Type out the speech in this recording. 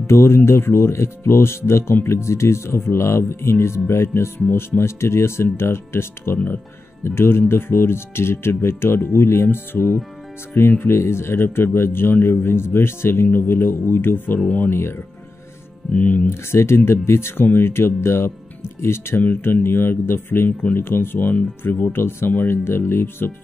Door in the Floor explores the complexities of love in its brightest, most mysterious and darkest corner. The Door in the Floor is directed by Tod Williams, whose screenplay is adapted by John Irving's best-selling novella Widow for One Year. Set in the beach community of the East Hamilton, New York, the film chronicles one pivotal summer in the lives of